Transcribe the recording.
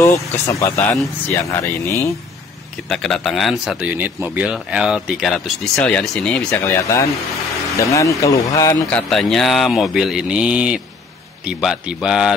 Untuk kesempatan siang hari ini kita kedatangan satu unit mobil L300 diesel ya. Di sini bisa kelihatan dengan keluhan katanya mobil ini tiba-tiba